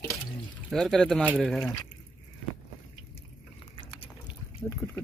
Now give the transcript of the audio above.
দরকার তো মাগুরের খারাপ।